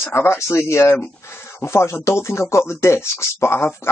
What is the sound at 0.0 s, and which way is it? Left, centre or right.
Speech, left.